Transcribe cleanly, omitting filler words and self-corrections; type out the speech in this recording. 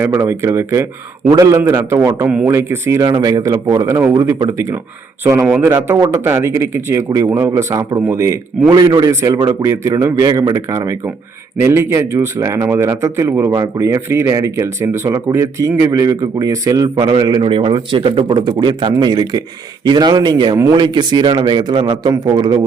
செயல்பட வைக்கிறதுக்கு உடல்லேருந்து ரத்த ஓட்டம் மூளைக்கு சீரான வேகத்தில் போகிறத நம்ம உறுதிப்படுத்திக்கணும். ஸோ நம்ம வந்து ரத்த ஓட்டத்தை அதிகரிக்க செய்யக்கூடிய உணவுகளை சாப்பிடும் போதே மூளையினுடைய செயல்படக்கூடிய திறனும் வேகம் எடுக்க ஆரம்பிக்கும். நெல்லிக்காய் ஜூஸில் நமது ரத்தத்தில் உருவாகக்கூடிய ஃப்ரீ ரேடிக்கல்ஸ் என்று சொல்லக்கூடிய தீங்கு விளைவிக்கக்கூடிய செல் பரவல்களினுடைய வளர்ச்சியை கட்டுப்படுத்தக்கூடிய தன்மை இருக்குது. இதனால் நீங்கள் மூளைக்கு சீரான வேகத்தில் ரத்தம் போகிறத